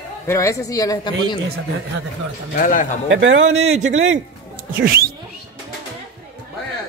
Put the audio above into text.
Pero ese sí ya les están poniendo. Esa de flores también. Esa es la de jamón. Pepperoni, chiclín.